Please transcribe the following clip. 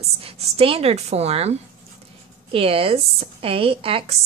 Standard form is ax.